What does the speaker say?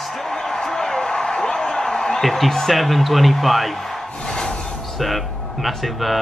57-25. It's a massive